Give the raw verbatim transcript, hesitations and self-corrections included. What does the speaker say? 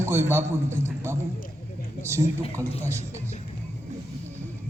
કોઈ બાપુને કીધું, બાપુ, સિન્ટુ કડતા શીખે છે.